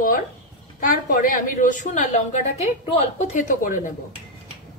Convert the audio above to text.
তারপরে আমি রসুন আর লঙ্কাটাকে একটু অল্প থেতো করে নেব।